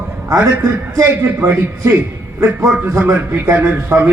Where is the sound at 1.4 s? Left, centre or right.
Right.